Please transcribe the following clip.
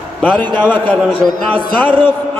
Барин даъват карда мешавад Назаров.